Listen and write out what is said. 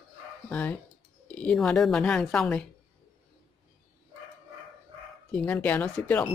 Đấy. In hóa đơn bán hàng xong này thì ngăn kéo nó sẽ tự động.